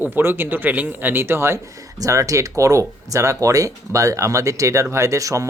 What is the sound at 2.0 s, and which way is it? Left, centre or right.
Speech, right.